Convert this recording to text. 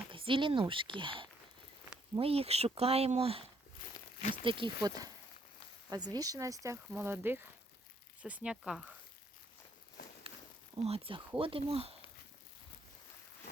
Зеленушки. Ми їх шукаємо ось таких от возвишеностях, молодих сосняках. От, заходимо.